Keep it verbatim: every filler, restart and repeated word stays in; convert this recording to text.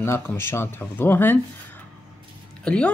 لكم شلون تحفظوهن. اليوم.